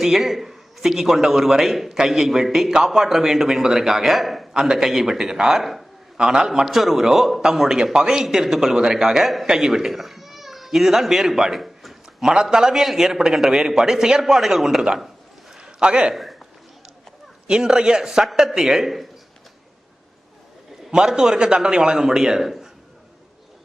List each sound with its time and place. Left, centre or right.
0.0 s a man's voice: centre
4.5 s a man's voice: centre
12.3 s a man's voice: centre
15.5 s a sound: centre
17.4 s a man's voice: centre
20.9 s a man's voice: centre